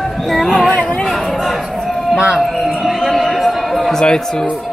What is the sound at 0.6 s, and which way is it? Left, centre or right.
Chatter, left.